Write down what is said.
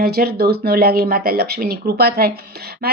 નજર દોષ ન લાગે, માતા લક્ષ્મીની કૃપા થાય.